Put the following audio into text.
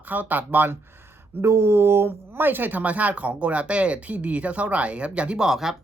เข้าตัดบอล ดูไม่ใช่ธรรมชาติของโกนาเต้ที่ดีเท่าไหร่ครับ อย่างที่บอกครับ